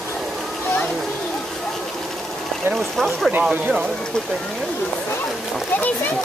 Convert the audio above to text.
And it was frustrating because, you know, you put the hand in.